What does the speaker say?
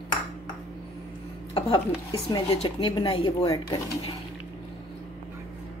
अब हम इसमें जो चटनी बनाई है वो ऐड करेंगे।